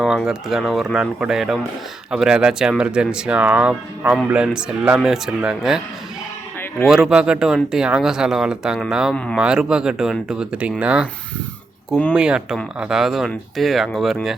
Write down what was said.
வாங்கிறதுக்கான ஒரு நன்கொடை இடம், அப்புறம் ஏதாச்சும் எமர்ஜென்சினா ஆம்புலன்ஸ் எல்லாமே வச்சுருந்தாங்க. ஒரு பக்கெட்டு வந்துட்டு யாகசாலை வளர்த்தாங்கன்னா, மறு பக்கெட்டு வந்துட்டு பார்த்துட்டிங்கன்னா கும்மி ஆட்டம். அதாவது வந்துட்டு அங்கே பாருங்க.